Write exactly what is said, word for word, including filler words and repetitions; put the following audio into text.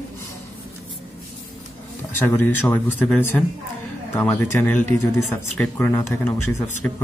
তো আশা করি সবাই বুঝতে পেরেছেন। তো আমাদের চ্যানেলটি যদি সাবস্ক্রাইব করে না থাকেন অবশ্যই সাবস্ক্রাইব।